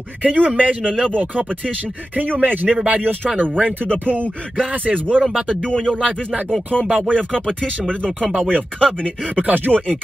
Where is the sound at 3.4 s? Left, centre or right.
Right.